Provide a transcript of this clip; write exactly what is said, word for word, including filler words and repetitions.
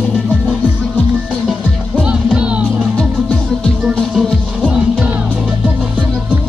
Como dice, cómo suena, como dice tu corazón, cómo suena tu.